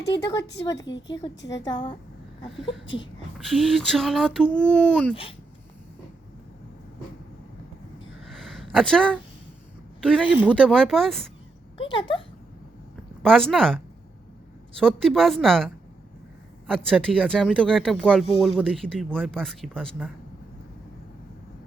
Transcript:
তুই তো করছিস বল, কে করছিস তো? আমি করছি। কি জ্বালাতুন! আচ্ছা, তুই নাকি ভূতে ভয় পাস? কই না তো। পাস না? সত্যি পাস না? আচ্ছা ঠিক আছে, আমি তোকে একটা গল্প বলবো, দেখি তুই ভয় পাস কি পাস না।